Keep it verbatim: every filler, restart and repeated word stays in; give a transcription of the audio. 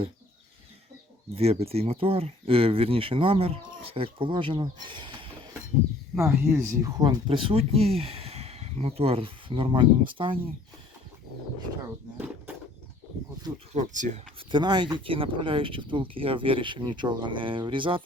Вибитий мотор, е, вірніше номер, все як положено. На гільзі хон присутній, мотор в нормальному стані. Е, Ще одне. Отут хлопці втинають ті направляючі втулки, я вирішив нічого не врізати.